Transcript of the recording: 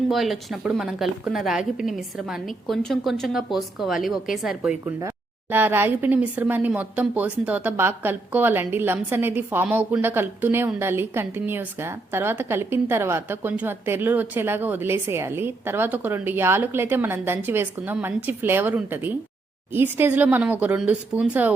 Boil వచ్చినప్పుడు మనం కలుపుకున్న రాగిపిండి మిశ్రమాన్ని కొంచెం కొంచెంగా పోసుకోవాలి, ఒకేసారి పోయకుండా. అలా రాగిపిండి మిశ్రమాన్ని మొత్తం పోసిన తర్వాత బాగా కలుపుకోవాలండి. లమ్స్ అనేది ఫామ్ అవ్వకుండా కలుపుతూనే ఉండాలి కంటిన్యూస్గా. తర్వాత కలిపిన తర్వాత కొంచెం తెరలు వచ్చేలాగా వదిలేసేయాలి. తర్వాత ఒక 2 యాలకులు అయితే మనం దంచి వేసుకుందాం, మంచి ఫ్లేవర్ ఉంటుంది. ఈ స్టేజ్లో మనం ఒక 2 స్పూన్స్.